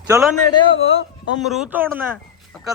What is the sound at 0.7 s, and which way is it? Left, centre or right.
Speech, left.